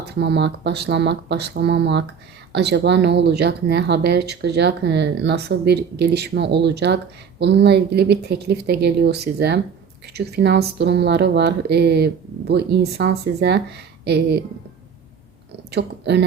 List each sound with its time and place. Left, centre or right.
0.0 s speech: right
15.7 s speech: right